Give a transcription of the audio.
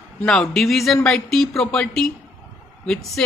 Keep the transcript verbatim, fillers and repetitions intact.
Now division by T property, which says